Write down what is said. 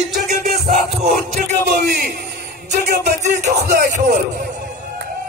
جګه به ساتو، جګه به وي، جګه به دې که خدای کول.